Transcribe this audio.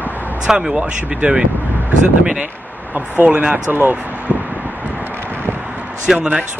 Tell me what I should be doing, because at the minute I'm falling out of love. See you on the next one.